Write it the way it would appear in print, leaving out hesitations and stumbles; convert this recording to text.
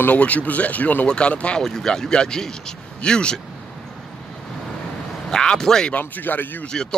Know what you possess. You don't know what kind of power you got. You got Jesus. Use it. I pray, but I'm teaching you how to use the authority.